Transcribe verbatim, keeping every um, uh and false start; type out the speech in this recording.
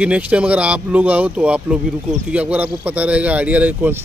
Next time अगर आप लोग आओ तो आप लोग भी रुको, क्योंकि अगर आपको पता रहेगा, आइडिया रहेगा कौन।